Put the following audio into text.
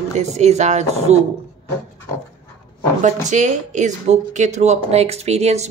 This is our zoo. बच्चे इस book के थ्रू अपना एक्सपीरियंस।